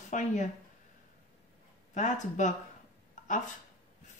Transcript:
Van je waterbak af.